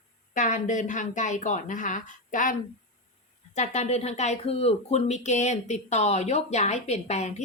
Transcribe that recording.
การเดินทางไกลก่อนนะคะ จากการเดินทางไกลคือคุณมีเกณฑ์ติดต่อโยกย้ายเปลี่ยนแปลงที่